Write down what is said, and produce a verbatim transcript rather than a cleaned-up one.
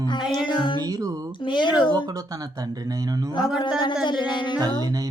అయినను మీరు మీరు ఒకడు తన తండ్రినైనను ఒకడు తన తండ్రినైనను తల్లినైనను.